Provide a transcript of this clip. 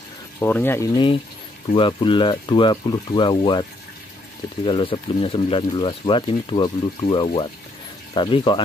Powernya ini 22 watt. Jadi kalau sebelumnya 19 watt, ini 22 watt. Tapi kok